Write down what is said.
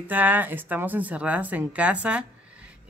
Ahorita estamos encerradas en casa.